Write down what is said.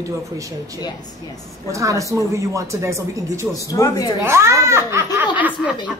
Do appreciate you. Yes, yes. What kind of smoothie you want today so we can get you a smoothie today? Strawberry. He want a smoothie.